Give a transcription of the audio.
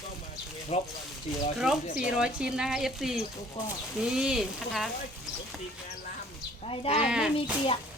ครบ 400 ครบ 400 ชิ้นนะคะ FC นี่นะคะ ไปได้ไม่มีเปียก